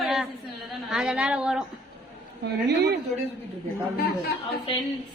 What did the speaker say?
அதனால வரும். ரெண்டு மட்டும் ஜோடியா சுத்திட்டு இருக்கேன்.